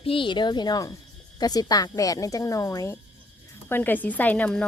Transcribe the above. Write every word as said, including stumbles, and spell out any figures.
พี่เด้อพี่น้องกะสิตากแดดในจังน้อย เพิ่นกะสิใส่น้ำ